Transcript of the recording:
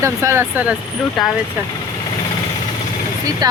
એકદમ સરસ સરસ ફ્રૂટ આવે છે. સીતા.